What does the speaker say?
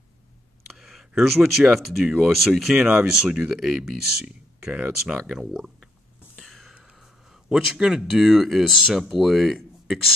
Here's what you have to do. So you can't obviously do the ABC. Okay, that's not going to work. What you're going to do is simply